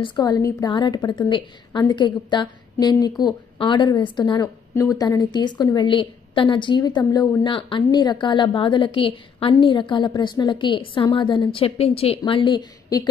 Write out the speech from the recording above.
తెలుసుకోవాలని ఇప్పుడు ఆరాటపడుతుంది. అందుకే గుప్తా, నేను నీకు ఆర్డర్ వేస్తున్నాను. నువ్వు తనని తీసుకుని వెళ్ళి తన జీవితంలో ఉన్న అన్ని రకాల బాధలకి, అన్ని రకాల ప్రశ్నలకి సమాధానం చెప్పించి మళ్ళీ ఇక్కడ.